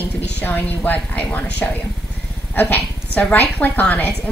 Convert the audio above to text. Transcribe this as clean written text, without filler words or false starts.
To be showing you what I want to show you. Okay, so right click on it, and